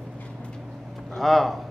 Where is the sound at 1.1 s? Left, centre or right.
Centre.